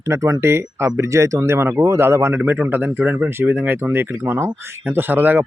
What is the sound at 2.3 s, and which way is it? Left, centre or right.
Speech, right.